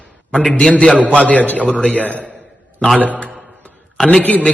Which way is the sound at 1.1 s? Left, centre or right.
Left.